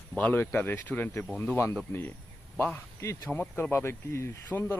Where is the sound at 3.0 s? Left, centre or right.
Left.